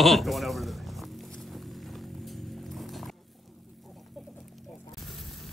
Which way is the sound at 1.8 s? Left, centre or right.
Centre.